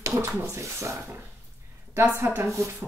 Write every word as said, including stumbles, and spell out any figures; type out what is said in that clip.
Gut, muss ich sagen. Das hat dann gut funktioniert.